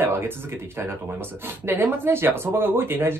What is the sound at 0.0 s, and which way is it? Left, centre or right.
Speech, right.